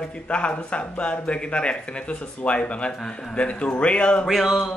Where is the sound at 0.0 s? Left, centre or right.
Left.